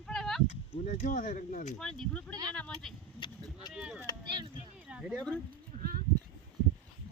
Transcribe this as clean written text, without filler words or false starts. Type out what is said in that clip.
બોલે ક્યાં છે રગનાથી? પણ દીકરું પડે એના માટે. હેડે આપણે.